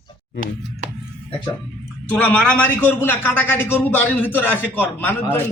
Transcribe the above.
Action. তোরা মারামারি করবো না কাটাকাটি করবো, বাড়ির ভিতরে আসে কর মানুষজন।